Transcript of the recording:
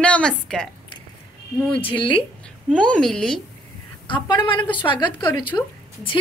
ନମସ୍କାର। ମୁଁ ଝିଲି। ମୁଁ ମିଲି। ଆପଣମାନଙ୍କୁ ସ୍ୱାଗତ କରୁଛୁ।